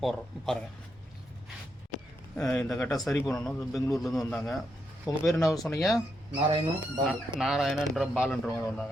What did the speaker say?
போடுறோம் பாருங்கள். இந்த கட்டை சரி பண்ணணும். பெங்களூர்லேருந்து வந்தாங்க. உங்கள் பேர் என்ன சொன்னீங்க? நாராயணன். நாராயணன்ற பாலன்றவங்க வந்தாங்க.